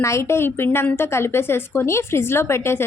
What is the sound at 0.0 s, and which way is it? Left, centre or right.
A woman's voice, left.